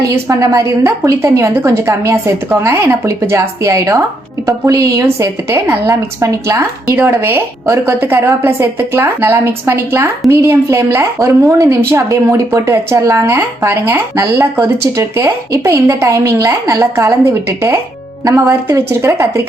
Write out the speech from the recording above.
Use பண்ற மாதிரி இருந்தா புளி தண்ணி வந்து கொஞ்சம் கம்மியா சேர்த்துக்கோங்க, ஏன்னா புளிப்பு ஜாஸ்தி ஆயிடும். இப்ப புளியையும் சேர்த்துட்டு நல்லா மிக்ஸ் பண்ணிக்கலாம். இதோடவே ஒரு கொத்து கருவேப்பிலை சேர்த்துக்கலாம். நல்லா மிக்ஸ் பண்ணிக்கலாம். மீடியம் ஃப்ளேம்ல ஒரு 3 நிமிஷம் அப்படியே மூடி போட்டு வச்சிடலாங்க. பாருங்க, நல்லா கொதிச்சிட்டு இருக்கு. இப்ப இந்த டைமிங்ல நல்லா கலந்து விட்டுட்டு நம்ம வறுத்து வச்சிருக்கிற கத்திரிக்காய்